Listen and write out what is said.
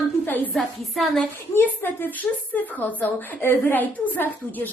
Tutaj zapisane. Niestety wszyscy wchodzą w rajtuzach, tudzież